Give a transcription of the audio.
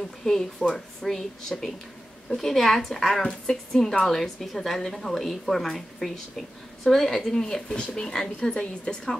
Pay for free shipping. Okay, they had to add on $16 because I live in Hawaii for my free shipping. So really, I didn't even get free shipping, and because I used discount